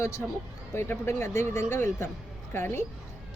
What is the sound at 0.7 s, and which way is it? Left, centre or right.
Speech, left.